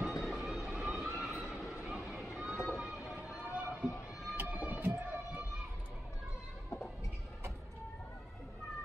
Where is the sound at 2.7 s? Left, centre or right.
Centre.